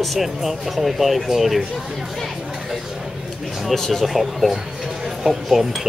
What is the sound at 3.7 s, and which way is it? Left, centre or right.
Speech, centre.